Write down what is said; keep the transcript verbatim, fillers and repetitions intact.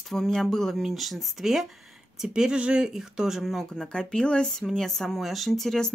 У меня было в меньшинстве, теперь же их тоже много накопилось. Мне самой аж интересно.